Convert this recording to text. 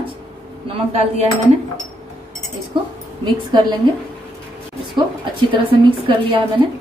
नमक डाल दिया है मैंने। इसको मिक्स कर लेंगे। इसको अच्छी तरह से मिक्स कर लिया है मैंने।